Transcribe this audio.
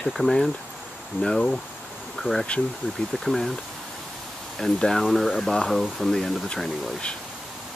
The command, no, correction, repeat the command, and down or abajo from the end of the training leash.